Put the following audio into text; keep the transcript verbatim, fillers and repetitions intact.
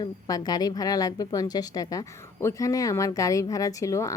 বা গাড়ি ভাড়া লাগবে পঞ্চাশ টাকা। ওইখানে আমার গাড়ি ভাড়া ছিল।